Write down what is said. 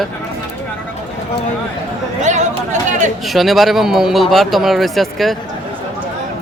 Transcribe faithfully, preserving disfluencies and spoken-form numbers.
শনিবার এবং মঙ্গলবার তোমরা রয়েছে আজকে।